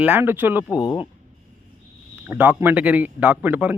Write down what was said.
Land వచ్చేలోపు document పరంగా.